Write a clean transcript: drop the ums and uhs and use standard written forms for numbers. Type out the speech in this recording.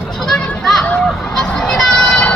초단입니다. 반갑습니다.